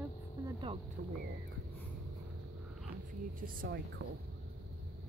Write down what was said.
For the dog to walk and for you to cycle.